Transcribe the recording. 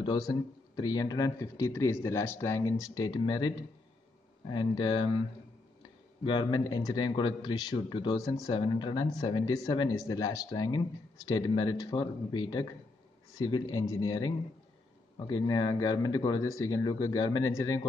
2353 is the last rank in state merit. And Government Engineering College Thrissur, 2777 is the last rank in state merit for BTech Civil Engineering. Okay, in government colleges you can look at Government Engineering.